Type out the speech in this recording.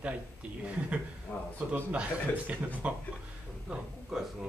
たいっていうことなんですけども。今回その。